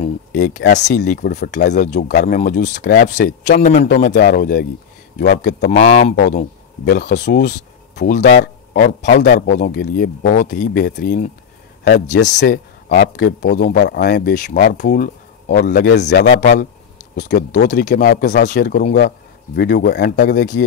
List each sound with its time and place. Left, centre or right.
0.3 s a man's voice: left
5.7 s a man's voice: left
7.2 s a man's voice: left
15.9 s a man's voice: left